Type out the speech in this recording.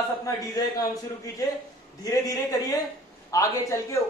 अपना डीजे काम शुरू कीजिए, धीरे धीरे करिए, आगे चल के।